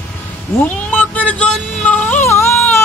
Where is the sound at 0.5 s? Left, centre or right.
Left.